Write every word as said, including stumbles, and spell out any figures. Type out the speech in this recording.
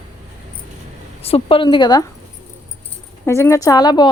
Super ఉంది కదా నిజంగా చాలా బాగుంది.